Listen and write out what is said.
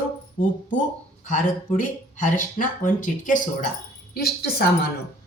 ಉಪ್ಪು, ಖಾರದ ಪುಡಿ, ಅರಿಶಿನ, ಒಂದು ಚಿಟಿಕೆ ಸೋಡಾ, ಇಷ್ಟು ಸಾಮಾನು.